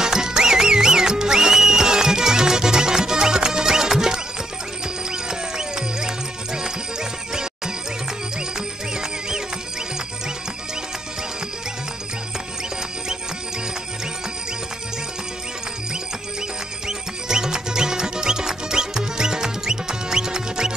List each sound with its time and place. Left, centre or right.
0.0 s music: centre
16.8 s music: centre